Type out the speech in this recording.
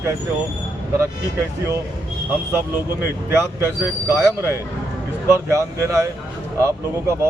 कैसे हो, तरक्की कैसी हो, हम सब लोगों में इत्तेहाद कैसे कायम रहे, इस पर ध्यान देना है। आप लोगों का बहुत।